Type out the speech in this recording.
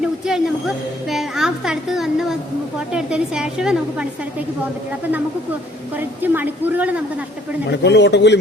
പിന്നെ ഉച്ച കഴിഞ്ഞ് നമുക്ക് ആ സ്ഥലത്ത് വന്ന് ഫോട്ടോ എടുത്തതിന് ശേഷമേ നമുക്ക് പണിസ്ഥലത്തേക്ക് പോകാൻ പറ്റുള്ളൂ. അപ്പം നമുക്ക് കുറച്ച് മണിക്കൂറുകൾ നമുക്ക് നഷ്ടപ്പെടുന്നുണ്ട്. മണിക്കൂറിൽ ഓട്ടോക്കൂലി.